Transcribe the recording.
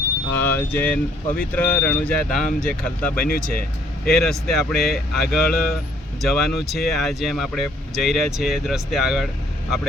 જે પવિત્ર રણુજા ધામ જે ખલતા બન્યું છે એ રસ્તે આપણે આગળ જવાનું છે. આ જેમ આપણે જઈ રહ્યા છીએ એ જ રસ્તે આગળ આપણે.